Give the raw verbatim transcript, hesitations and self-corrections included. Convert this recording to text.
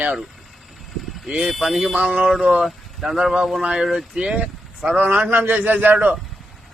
ఈ పనికి మాలనోడు చంద్రబాబు నాయుడు వచ్చి సర్వనాశనం చేసేసాడు.